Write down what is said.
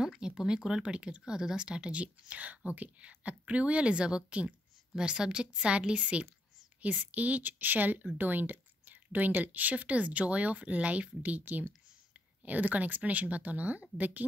எப்போவுமே குறள் படிக்கிறதுக்கு அதுதான் strategy. Okay, a cruel is our king where subject sadly say his age shall dwindle shift his joy of life decay. இதுக்கான explanation பார்த்தோன்னா, த king.